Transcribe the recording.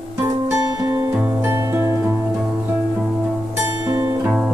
(no speech)